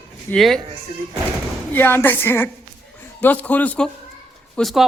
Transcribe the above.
ये अंदर से दोस्त खोल उसको, उसको।